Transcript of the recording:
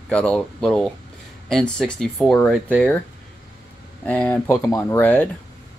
Got a little N64 right there. And Pokemon Red.